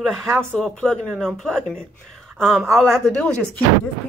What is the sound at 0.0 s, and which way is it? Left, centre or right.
A woman's voice, centre.